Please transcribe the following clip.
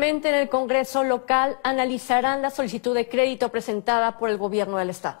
En el Congreso local analizarán la solicitud de crédito presentada por el gobierno del estado.